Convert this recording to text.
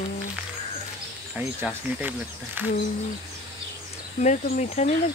खाइए, चाशनी टाइप लगता है। मेरे को मीठा नहीं लगता।